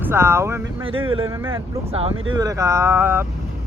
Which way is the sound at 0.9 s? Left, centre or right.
Right.